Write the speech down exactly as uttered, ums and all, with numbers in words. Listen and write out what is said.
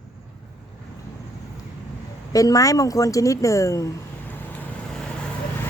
เป็นไม้มงคลชนิดหนึ่ง